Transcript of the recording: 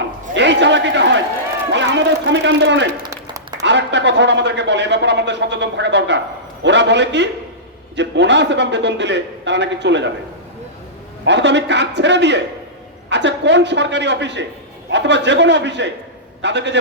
এই চালাকিটা হয়। ফলে আমাদের শ্রমিক আন্দোলনে আর একটা কথা ওরা আমাদেরকে বলে, এ ব্যাপারে আমাদের সচেতন থাকা দরকার। ওরা বলে কি যে বোনাস এবং বেতন দিলে তারা নাকি চলে যাবে। অর্থাৎ আমি কাজ ছেড়ে দিয়ে, আচ্ছা কোন সরকারি অফিসে অথবা যে কোনো অফিসে তাদেরকে যে